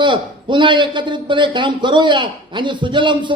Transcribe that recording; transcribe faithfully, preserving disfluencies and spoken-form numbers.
पुन्हा एकत्रितपणे काम करूया आणि सुजलम.